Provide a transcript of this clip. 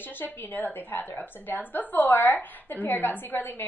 Relationship, you know that they've had their ups and downs before. The pair got secretly married.